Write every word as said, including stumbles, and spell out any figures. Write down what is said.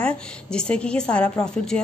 है, जिससे कि ये सारा प्रॉफिट जो है।